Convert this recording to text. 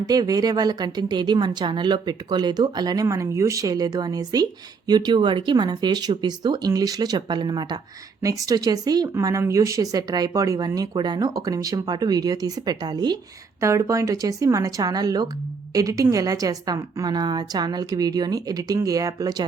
అంటే వేరే వాళ్ళ కంటెంట్ ఏది మన ఛానల్లో పెట్టుకోలేదు, అలానే మనం యూజ్ చేయలేదు అనేసి యూట్యూబ్ వాడికి మనం ఫేస్ చూపిస్తూ ఇంగ్లీష్లో చెప్పాలన్నమాట. నెక్స్ట్ వచ్చేసి మనం యూజ్ చేసే ట్రైపాడ్ ఇవన్నీ కూడాను ఒక నిమిషం పాటు వీడియో తీసి పెట్టాలి. థర్డ్ పాయింట్ వచ్చేసి మన ఛానల్లో ఎడిటింగ్ ఎలా చేస్తాం, మన ఛానల్కి వీడియోని ఎడిటింగ్ ఏ యాప్లో చేస్తాం.